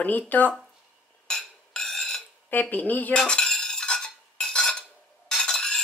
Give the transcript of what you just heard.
Bonito, pepinillo.